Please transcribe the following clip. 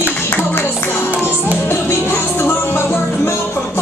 Poeticized. It'll be passed along by word of mouth from.